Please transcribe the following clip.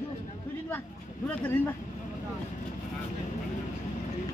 তুই ಬಾ, ದೂರ ಬಾ.